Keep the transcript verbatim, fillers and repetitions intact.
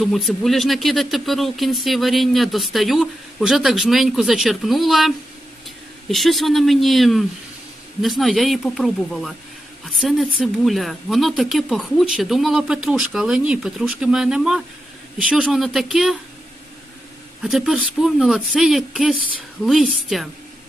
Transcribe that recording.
Думаю, цибулі ж накидать тепер у кінці варіння, достаю, уже так жменьку зачерпнула. І щось вона мені, не знаю, я її попробувала. А це не цибуля, воно таке пахуче, думала петрушка, але ні, петрушки в мене нема. І що ж воно таке? А тепер вспомнила, це якесь листя.